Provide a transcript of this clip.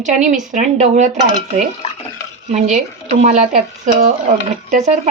चमच्याने मिश्रण ढवळत राहायचं आहे, म्हणजे तुम्हाला त्याचं घट्टसर.